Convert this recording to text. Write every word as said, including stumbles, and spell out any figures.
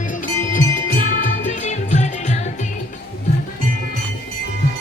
(no speech)